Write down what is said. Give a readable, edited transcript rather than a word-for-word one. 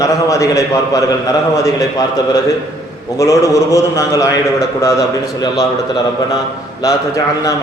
நரகவாதிகளை பார்ப்பார்கள். நரகவாதிகளை பார்த்த பிறகு உங்களோடு ஒருபோதும் நாங்கள் ஆயிடவிடக்கூடாது அப்படின்னு சொல்லி அல்லாஹ்விடத்தில் ரப்பனா லா தஜஅல்னா.